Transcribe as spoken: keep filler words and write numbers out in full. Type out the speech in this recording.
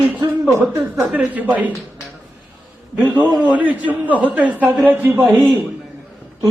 चिंब होते सदरेची बाई, भिजून ओली चिंब होते सदऱ्याची बाई.